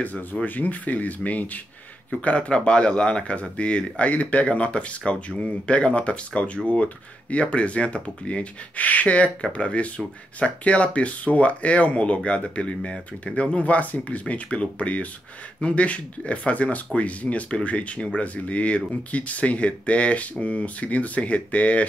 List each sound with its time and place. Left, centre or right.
0.0 s speech: left